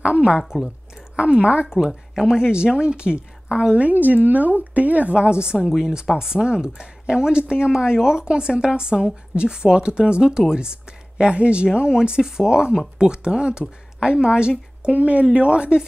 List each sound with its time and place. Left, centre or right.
0.0 s a sound: right
0.4 s a woman's voice: centre
1.1 s a woman's voice: right
2.2 s a woman's voice: centre